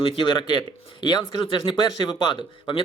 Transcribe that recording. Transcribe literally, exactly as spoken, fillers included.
Летіли ракети. І я вам скажу, це ж не перший випадок. Пам'ятаєте,